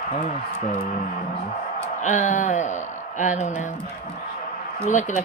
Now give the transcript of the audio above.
I don't spell Warner Brothers. I don't know. We'll look it up.